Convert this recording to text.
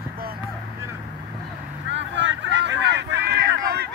Bounce.